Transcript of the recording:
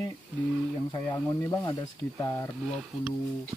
Di yang saya angon nih Bang ada sekitar 20.